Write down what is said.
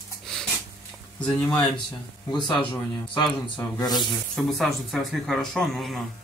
Занимаемся высаживанием саженца в гараже. Чтобы саженцы росли хорошо, нужно